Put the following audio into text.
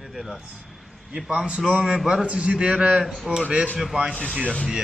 ये pump slow में 12 CC दे रहा है और रेस में 5 सीसी रख दिया।